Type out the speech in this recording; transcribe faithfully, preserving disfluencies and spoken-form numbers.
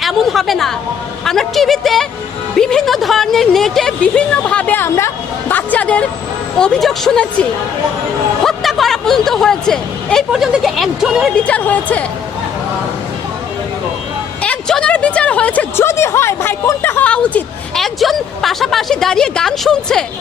এমন হবে না। আমরা টিভিতে বিভিন্ন ধরনের নেটে বিভিন্নভাবে আমরা বাচ্চাদের অভিযোগ শুনেছি, হত্যা করা পর্যন্ত হয়েছে। এই পর্যন্ত কি একজনের বিচার হয়েছে? একজনের বিচার হয়েছে? যদি হয় ভাই, কোনটা হওয়া উচিত? একজন পাশাপাশি দাঁড়িয়ে গান শুনছে।